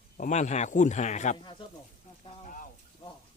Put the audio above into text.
ประมาณ5 คูณ 5ครับ 50เนาะ